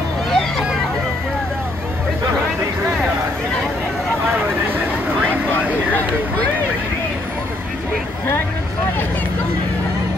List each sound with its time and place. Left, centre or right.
0.3 s vehicle: centre